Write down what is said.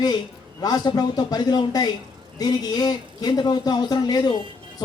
రాష్ట్ర ప్రభుత్వ పరిధిలో ఉంటాయి. దీనికి ఏ కేంద్ర ప్రభుత్వం అవసరం లేదు.